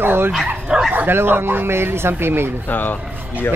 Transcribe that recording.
Old, dalawang male, isang female. Oo.